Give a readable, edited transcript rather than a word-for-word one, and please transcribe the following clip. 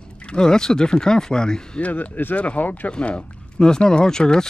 Oh, that's a different kind of flatty. Yeah, is that a hog choke? No. No, it's not a hog choker.